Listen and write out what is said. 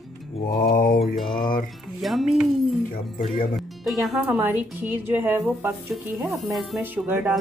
वाह यार, यम्मी, क्या बढ़िया। तो यहाँ हमारी खीर जो है वो पक चुकी है। अब मैं इसमें शुगर डाल।